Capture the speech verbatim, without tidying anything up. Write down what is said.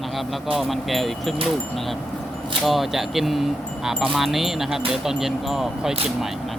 นะครับ แล้วก็มันแก้วอีกครึ่งลูกนะครับ ก็จะกินอ่าประมาณนี้นะครับ เดี๋ยวตอนเย็นก็ค่อยกินใหม่นะ